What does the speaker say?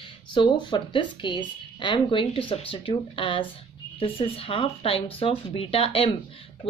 So for this case, I am going to substitute as this is half times of beta m.